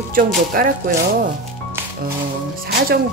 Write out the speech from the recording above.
6 정도 깔았고요. 4 정도.